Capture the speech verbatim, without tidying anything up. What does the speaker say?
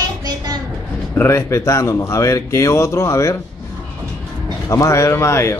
Respetándonos. Respetándonos. A ver, ¿qué otro? A ver. Vamos a ver, Maya.